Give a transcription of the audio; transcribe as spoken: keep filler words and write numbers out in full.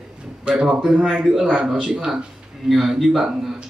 Bài học thứ hai nữa là đó chính là như bạn.